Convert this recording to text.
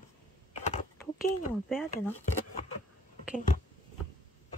토끼 인형을 빼야 되나? 이렇게.